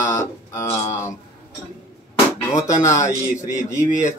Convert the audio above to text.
నూతన ఈ శ్రీ GVS.